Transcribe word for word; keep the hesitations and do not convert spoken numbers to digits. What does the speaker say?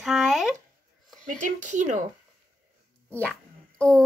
Teil. Mit dem Kino. Ja.